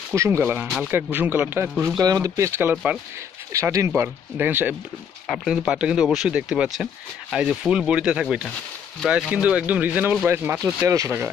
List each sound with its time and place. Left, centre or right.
0.1 s speech: right
0.4 s speech: right
2.0 s speech: right
3.5 s speech: right
5.5 s speech: centre; by 10.6 s right
10.6 s speech: right